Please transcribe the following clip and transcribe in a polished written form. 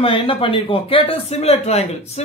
நம்ம என்ன பண்ணிருக்கோம்? கேட்ட சிமிலர் ட்ரையாங்கிள்.